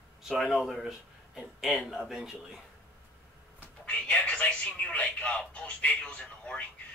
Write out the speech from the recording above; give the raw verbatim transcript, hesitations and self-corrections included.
So I know there's an end eventually. Okay, yeah, 'cause I seen you like uh, post videos in the morning.